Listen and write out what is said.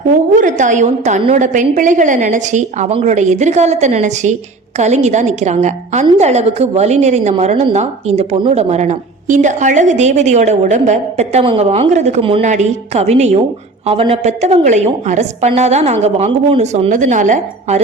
ஒவ்வொரு தாயும் தன்னோட பெண் பிள்ளைகளை நினைச்சி அவங்களோட எதிர்காலத்தை நினைச்சி கலங்கி தான் நிற்கிறாங்க. அந்த அளவுக்கு வலி நிறைந்த மரணம் தான் இந்த பொண்ணோட மரணம். இந்த அழகு தேவதையோட உடம்ப பெத்தவங்க வாங்குறதுக்கு முன்னாடி கவினையும் அவனை பெத்தவங்களையும் அரெஸ்ட் பண்ணாதான் நாங்க வாங்குவோம்னு சொன்னதுனால.